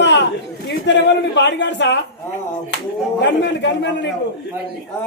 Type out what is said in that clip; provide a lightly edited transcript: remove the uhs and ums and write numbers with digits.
ఇద్దరు ఎవరు నీ బాడీ గార్డ్సా? గన్మెన్ నీకు.